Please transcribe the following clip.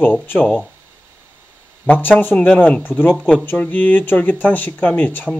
없죠. 막창순대는 부드럽고 쫄깃쫄깃한 식감이 참